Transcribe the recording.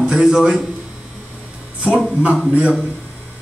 Thế giới. Phút mặc niệm.